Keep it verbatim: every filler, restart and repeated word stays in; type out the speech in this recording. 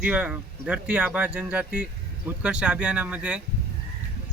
धरती आबा जनजाती उत्कर्ष अभियानामध्ये.